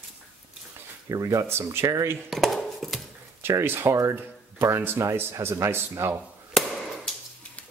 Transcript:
Here we got some cherry. Cherry's hard, burns nice, has a nice smell.